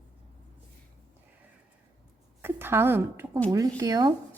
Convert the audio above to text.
그 다음 조금 올릴게요.